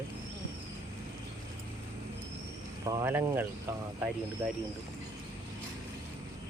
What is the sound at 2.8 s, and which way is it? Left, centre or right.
Speech, centre.